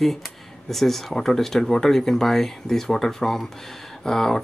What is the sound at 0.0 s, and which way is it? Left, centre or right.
Speech, centre.